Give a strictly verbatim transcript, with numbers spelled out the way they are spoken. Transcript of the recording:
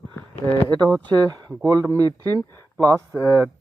এটা হচ্ছে gold মিথ্রিন plus.